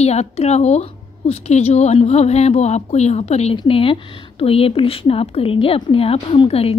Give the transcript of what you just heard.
यात्रा हो उसके जो अनुभव हैं वो आपको यहाँ पर लिखने हैं। तो ये प्रश्न आप करेंगे, अपने आप हम करेंगे।